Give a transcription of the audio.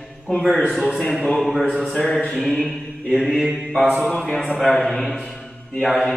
Conversou, sentou, conversou certinho, ele passou confiança pra gente e a gente.